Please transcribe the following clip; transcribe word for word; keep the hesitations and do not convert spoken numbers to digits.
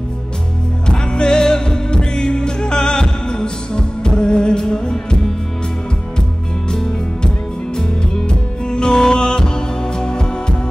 I never dreamed that I'd lose somebody like you. No, I.